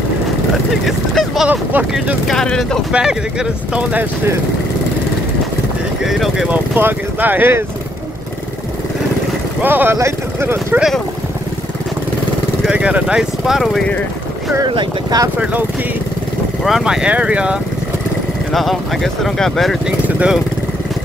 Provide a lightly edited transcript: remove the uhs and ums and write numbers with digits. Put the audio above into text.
I think this motherfucker just got it in the back. They could have stole that shit. He don't give a fuck. It's not his. Bro, I like this little trail. I got a nice spot over here. Sure, like the cops are low key around my area. You know, I guess they don't got better things to do.